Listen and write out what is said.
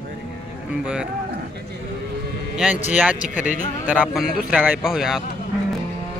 बरं, यांची आजची खरेदी. तर आपण दुसऱ्या गाई पाहूया आता.